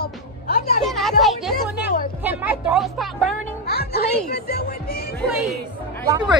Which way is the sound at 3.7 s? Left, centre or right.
Left.